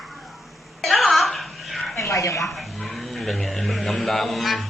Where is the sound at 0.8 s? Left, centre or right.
Centre.